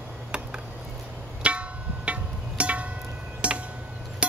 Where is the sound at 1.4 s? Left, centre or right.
Centre.